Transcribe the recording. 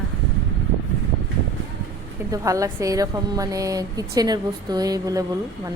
কিন্তু ভাল লাগছে এইরকম মানে কিচেনের বস্তু এভেলেবল মানে।